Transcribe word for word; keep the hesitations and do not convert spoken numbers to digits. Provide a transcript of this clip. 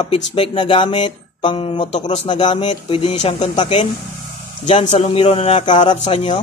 Pitch bike na gamit, pang motocross na gamit, pwede niyo siyang kontakin dyan sa numero na nakaharap sa inyo.